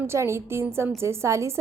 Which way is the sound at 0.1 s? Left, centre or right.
Right.